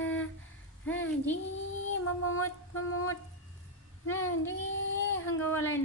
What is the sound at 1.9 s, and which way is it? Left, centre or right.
Female singing, left.